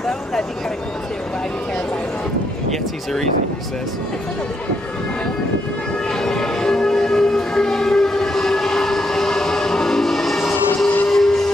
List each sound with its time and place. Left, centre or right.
0.0 s vehicle: centre
6.0 s train: centre